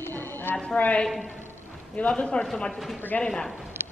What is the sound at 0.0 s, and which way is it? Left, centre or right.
Music, left.